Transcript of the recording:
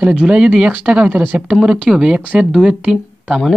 তাহলে জুলাই যদি এক্স টাকা হয় তাহলে সেপ্টেম্বরে কী হবে? এক্সের 2-এর 3, তার মানে।